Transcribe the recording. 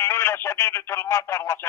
الليلة شديدة المطر.